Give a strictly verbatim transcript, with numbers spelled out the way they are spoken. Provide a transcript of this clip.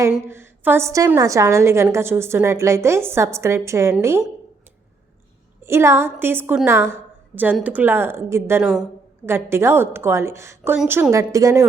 And first time నా ఛానల్ని కనుక చూస్తున్నట్లయితే సబ్స్క్రైబ్ చేయండి. ఇలా తీసుకున్న జంతికల గిద్దను గట్టిగా ఒత్తుకోవాలి. కొంచెం గట్టిగానే.